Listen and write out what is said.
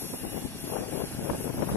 (no speech)